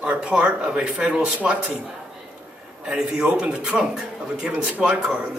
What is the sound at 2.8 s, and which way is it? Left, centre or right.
A man's voice, centre.